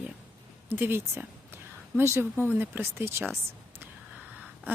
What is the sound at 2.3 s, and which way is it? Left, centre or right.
Speech, right.